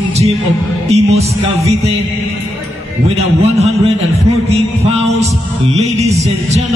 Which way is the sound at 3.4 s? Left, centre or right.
Centre.